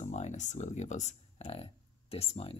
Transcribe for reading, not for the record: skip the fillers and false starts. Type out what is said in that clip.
Minus will give us this minus.